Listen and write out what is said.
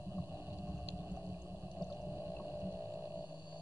(no speech)